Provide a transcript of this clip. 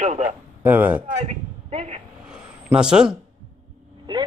Evet. Nasıl?